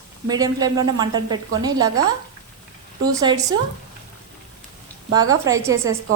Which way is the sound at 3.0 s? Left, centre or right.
Centre.